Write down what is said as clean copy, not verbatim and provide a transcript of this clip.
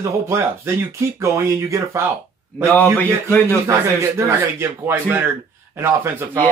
The whole playoffs. Then you keep going and you get a foul. Like, no, but you couldn't. He's not gonna get. They're not going to give Kawhi Leonard an offensive foul.